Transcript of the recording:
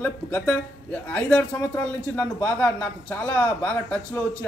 గత 5-6 సంవత్సరాల నుంచి నన్ను బాగా, నాకు చాలా బాగా టచ్లో వచ్చి.